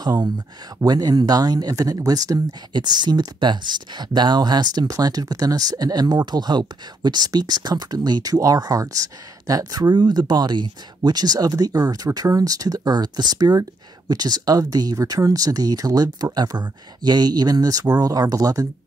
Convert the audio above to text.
Home, when in thine infinite wisdom it seemeth best, thou hast implanted within us an immortal hope, which speaks comfortably to our hearts, that through the body which is of the earth returns to the earth, the spirit which is of thee returns to thee to live forever. Yea, even in this world our beloved